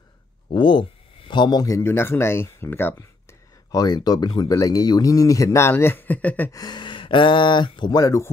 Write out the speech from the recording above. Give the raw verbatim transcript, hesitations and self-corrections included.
โอ้พอมองเห็นอยู่นะข้างในเห็นไหมครับ พอเห็นตัวเป็นหุ่นเป็นอะไรเงี้ยอยู่นี่นี่เห็นหน้าแล้วเนี่ย เออผมว่าเราดู